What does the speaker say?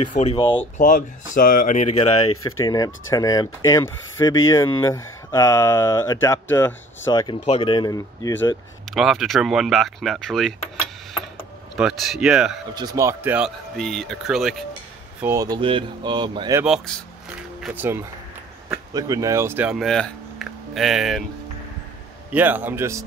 240 volt plug, so I need to get a 15 amp to 10 amp Ampfibian adapter so I can plug it in and use it. I'll have to trim one back naturally. But yeah, I've just marked out the acrylic for the lid of my airbox. Got some liquid nails down there, and yeah, I'm just